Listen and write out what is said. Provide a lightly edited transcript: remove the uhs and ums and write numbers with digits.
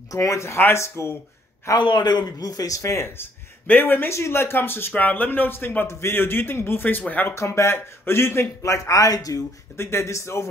Going to high school, how long are they going to be Blueface fans? But anyway, make sure you like, comment, subscribe. Let me know what you think about the video. Do you think Blueface will have a comeback? Or do you think, like I do, and think that this is over?